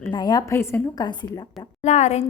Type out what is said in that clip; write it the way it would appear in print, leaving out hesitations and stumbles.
ನಯಾ ಪೈಸೆನೂ ಕಾಸಿಲ್ಲ. ಎಲ್ಲ ಅರೇಂಜ್.